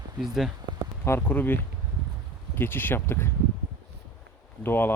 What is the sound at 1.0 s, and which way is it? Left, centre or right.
Speech, left.